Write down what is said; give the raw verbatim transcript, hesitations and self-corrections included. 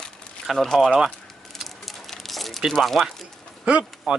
คาโนทอแล้วว่ะ ผิดหวังว่ะ ฮึบอ๋อ